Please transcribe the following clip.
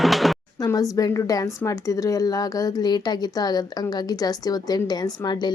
ನಮ್ಮ husband dance ಮಾಡ್ತಿದ್ರು ಎಲ್ಲ. ಆಗ ಲೇಟ್ ಆಗಿತ್ತು, ಹಂಗಾಗಿ ಜಾಸ್ತಿ ಹೊತ್ತೇನು ಡ್ಯಾನ್ಸ್ ಮಾಡಲಿಲ್ಲ.